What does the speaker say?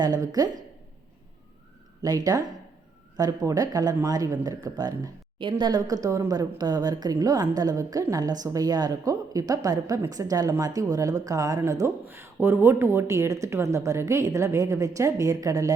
அளவுக்கு லைட்டாக பருப்போட கலர் மாறி வந்திருக்கு பாருங்கள். எந்த அளவுக்கு துவரம் பருப்பை வறுக்கிறீங்களோ அந்த அளவுக்கு நல்லா சுவையாக இருக்கும். இப்போ பருப்பை மிக்சர் ஜாரில் மாற்றி ஓரளவுக்கு ஆறுனதும் ஒரு ஓட்டு ஓட்டி எடுத்துகிட்டு வந்த பிறகு இதில் வேக வச்ச வேர்க்கடலை.